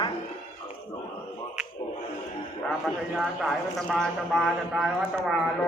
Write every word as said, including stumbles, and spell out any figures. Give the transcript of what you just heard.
ตามปัทยาสายสบายสบายสบายวัดสว่าง